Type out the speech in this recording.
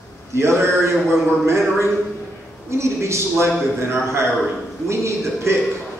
The other area when we're mentoring, we need to be selective in our hiring. We need to pick.